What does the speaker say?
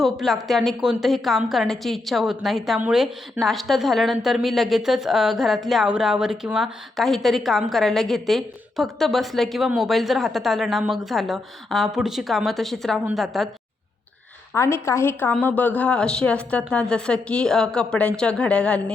झोप लागते आणि कोणतंही काम करण्याची इच्छा होत नाही. त्यामुळे नाश्ता झाल्यानंतर मी लगेचच घरातले आवराआवर किंवा काहीतरी काम करायला घेते. फक्त बसलं किंवा मोबाईल जर हातात आलं ना, मग झालं, पुढची कामं तशीच राहून जातात. आणि काही कामं बघा अशी असतात ना, जसं की कपड्यांच्या घड्या घालणे.